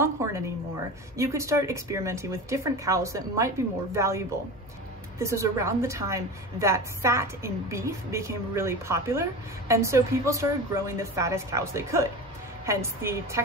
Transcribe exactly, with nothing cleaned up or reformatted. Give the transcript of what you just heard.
Longhorn anymore, you could start experimenting with different cows that might be more valuable. This was around the time that fat in beef became really popular, and so people started growing the fattest cows they could. Hence the